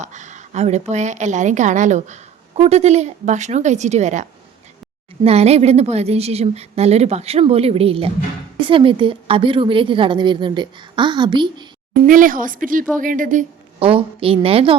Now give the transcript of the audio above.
അവിടെ പോയാൽ എല്ലാവരെയും കാണാലോ, കൂട്ടത്തിൽ ഭക്ഷണവും കഴിച്ചിട്ട് വരാം. നാന ഇവിടെ നിന്ന് പോയതിനു ശേഷം നല്ലൊരു ഭക്ഷണം പോലും ഇവിടെ ഇല്ല. ഈ സമയത്ത് അഭി റൂമിലേക്ക് കടന്നു വരുന്നുണ്ട്. ആ അഭി, ഇന്നലെ ഹോസ്പിറ്റലിൽ പോകേണ്ടത്? ഓ, ഇന്നായിരുന്നു.